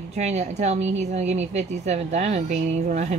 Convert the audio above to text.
Trying to tell me he's going to give me 57 diamond paintings when I